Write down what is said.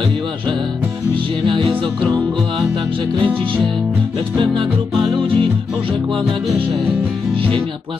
Ustaliła, że Ziemia jest okrągła, a także kręci się. Lecz pewna grupa ludzi orzekła nagle, że Ziemia płaska.